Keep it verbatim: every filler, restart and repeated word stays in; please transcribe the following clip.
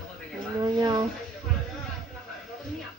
Nhau nhau.